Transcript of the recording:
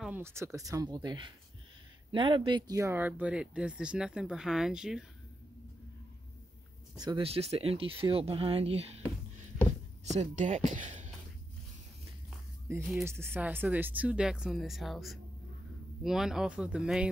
I almost took a tumble there. Not a big yard, but there's nothing behind you. So there's just an empty field behind you. It's a deck. And here's the side. So there's two decks on this house. One off of the main